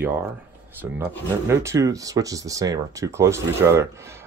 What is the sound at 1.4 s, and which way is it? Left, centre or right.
Speech, centre.